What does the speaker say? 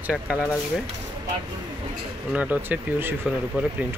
এক কালার আসবে। ওনাটা হচ্ছে পিওর শিফনের উপরে প্রিন্ট।